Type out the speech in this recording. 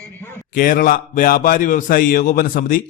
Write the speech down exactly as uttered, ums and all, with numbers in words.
കേരള വ്യാപാരി വ്യവസായി ഏകോപന സമിതി.